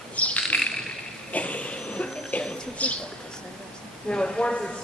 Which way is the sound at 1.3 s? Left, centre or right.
Left.